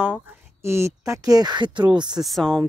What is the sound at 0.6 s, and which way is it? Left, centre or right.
Speech, right.